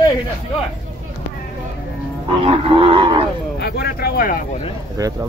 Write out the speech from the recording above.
Ei, Netinho, olha. Agora é trabalhar agora, né? Agora é trabalhar.